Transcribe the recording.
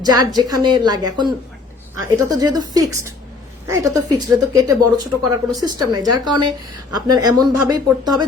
যার যেখানে লাগে। এখন এটা তো যেহেতু ফিক্সড, হ্যাঁ এটা তো ফিক্সড, এটা তো কেটে বড় ছোট করার কোনো সিস্টেম নাই, যার কারণে আপনার এমন ভাবেই পড়তে হবে।